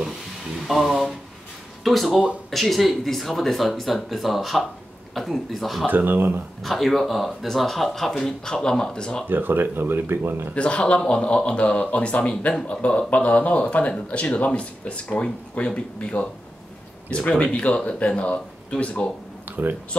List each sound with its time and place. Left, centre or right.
0.7 s speech: centre
5.9 s speech: right
6.6 s speech: centre
9.3 s speech: right
10.5 s speech: left
19.4 s a sound: right